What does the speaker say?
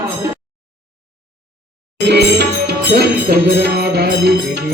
संत जनागाली.